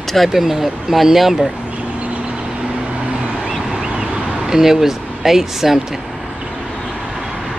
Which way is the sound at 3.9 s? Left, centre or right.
Centre.